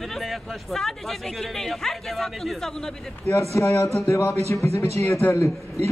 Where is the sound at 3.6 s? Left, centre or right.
Left.